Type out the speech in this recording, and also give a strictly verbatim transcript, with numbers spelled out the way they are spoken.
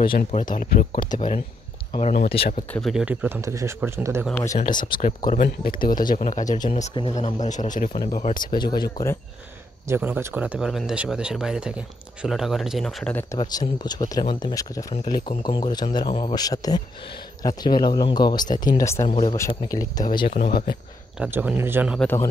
প্রয়োজন পড়ে তাহলে প্রয়োগ করতে পারেন। আমার অনুমতি সাপেক্ষে ভিডিওটি প্রথম থেকে শেষ পর্যন্ত দেখুন, আমার চ্যানেলটা সাবস্ক্রাইব করবেন। ব্যক্তিগত যে কোনো কাজের জন্য স্ক্রিনে দেওয়া নাম্বারে সরাসরি ফোনে বা হোয়াটসঅ্যাপে যোগাযোগ করে যে কোনো কাজ করাতে পারবেন দেশে বা দেশের বাইরে থেকে। ষোলোটা ঘরের যে নকশাটা দেখতে পাচ্ছেন, ভোজপত্রের মধ্যে মেশকো জাফরান কালি, কুমকুম গুরুচন্দ্রের অমাবস্যাতে রাত্রিবেলা উলঙ্গ অবস্থায় তিন রাস্তার মোড়ে বসে আপনাকে লিখতে হবে যে কোনোভাবে। রাত যখন নির্জন হবে তখন।